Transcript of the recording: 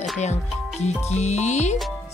Ada yang gigi.